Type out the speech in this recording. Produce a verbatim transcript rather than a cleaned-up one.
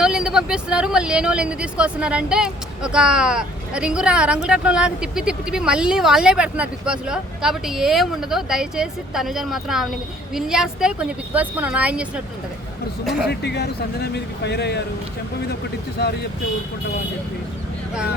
వాళ్ళు ఎందుకు పంపిస్తున్నారు, మళ్ళీ లేని వాళ్ళు ఎందుకు తీసుకొస్తున్నారు అంటే ఒక రింగు రా- రంగుల రత్నం లాగా తిప్పి తిప్పి తిప్పి మళ్ళీ వాళ్ళే పెడుతున్నారు బిగ్ బాస్లో. కాబట్టి ఏం ఉండదు. దయచేసి తనుజని మాత్రం ఆమెని విన్ చేస్తే కొంచెం బిగ్ బాస్ మనం న్యాయం చేసినట్టు ఉంటుంది. మరి సుమన్ శెట్టి గారు సంజన మీదకి ఫైర్ అయ్యారు, చెంప మీద ఒకటి ఇచ్చి సారీ చెప్తే ఊరుకుంటావా అని చెప్పి.